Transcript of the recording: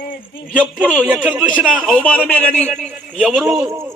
ఎప్పుడు ఎక్కడ చూసినా అవమానమే గాని ఎవరు.